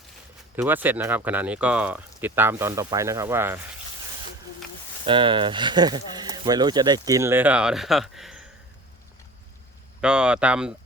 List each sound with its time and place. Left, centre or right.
0.5 s speech: centre
5.0 s speech: centre
10.0 s speech: centre